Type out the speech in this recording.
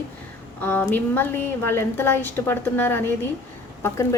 మిమ్మల్ని వాళ్ళు ఎంతలా ఇష్టపడుతున్నారు అనేది పక్కన.